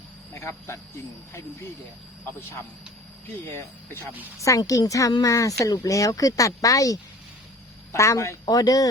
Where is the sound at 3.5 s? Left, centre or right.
Left.